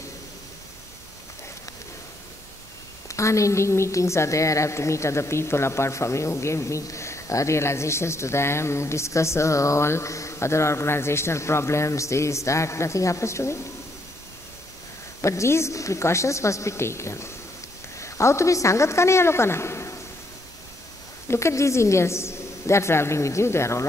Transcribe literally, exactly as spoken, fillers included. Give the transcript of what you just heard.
Unending meetings are there. I have to meet other people apart from you, give me uh, realizations to them, discuss uh, all other organizational problems, this, that, nothing happens to me. But these precautions must be taken. अहो, तुम्ही सांगत का नाही या लोकांना? Look at these Indians. They are traveling with you, they are all.